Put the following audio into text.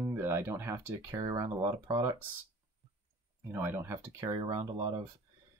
That I don't have to carry around a lot of products. You know, I don't have to carry around a lot of